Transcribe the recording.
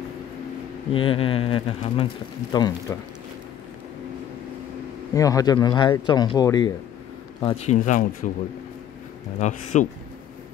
耶，他们动一段，因为我好久没拍这种货列了，啊，庆上午出来到树。